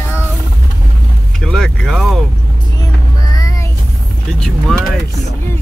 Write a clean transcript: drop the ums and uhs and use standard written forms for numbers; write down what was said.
Que legal. Demais. Que demais.